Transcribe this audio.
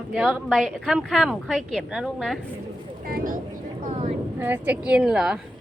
เดี๋ยวใบค่ำๆค่อยเก็บนะลูกนะ ตอนนี้กินก่อน จะกินเหรอ?